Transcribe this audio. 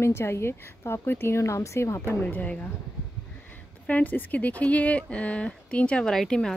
चाहिए तो आपको ये तीनों नाम से वहाँ पर मिल जाएगा। तो फ्रेंड्स इसकी देखिए ये 3-4 वैरायटी में।